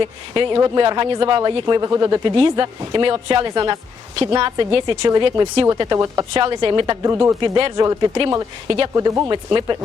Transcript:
І от ми організували їх, ми виходили до під'їзду, і ми общалися, у нас 15-10 чоловік, ми всі от это вот общалися, і ми так друг друга піддержували, підтримали. І дякую Богу, ми.